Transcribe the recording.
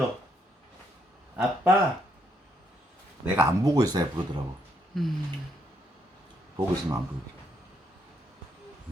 아빠. 내가 안 보고 있어야 부르더라고. 보고 있으면 안 부르더라고.